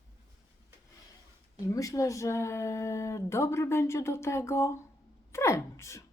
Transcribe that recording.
I myślę, że dobry będzie do tego trencz.